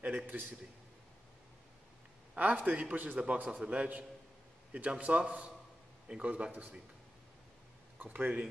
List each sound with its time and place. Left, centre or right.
0.0 s a man's voice: right
2.3 s a man's voice: right
8.0 s a man's voice: right